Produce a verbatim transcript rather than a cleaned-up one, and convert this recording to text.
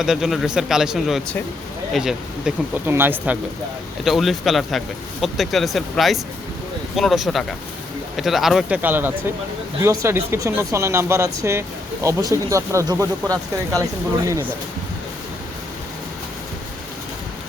তাদের জন্য ড্রেসের কালেকশন রয়েছে। এই যে দেখুন কত নাইস থাকবে, এটা অলিভ কালার থাকবে। প্রত্যেকটা ড্রেসের প্রাইস পনেরোশো টাকা। এটার আরও একটা কালার আছে। ভিউয়ার্সরা description box online number আছে, অবশ্যই কিন্তু আপনারা যোগাযোগ করে আজকের এই কালেকশনগুলো নিয়ে নেবেন।